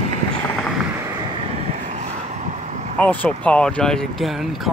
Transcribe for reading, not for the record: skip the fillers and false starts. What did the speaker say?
Also apologize again.